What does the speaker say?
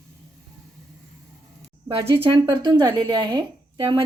भाजी छान परतून झालेली आहे. त्यामध्ये.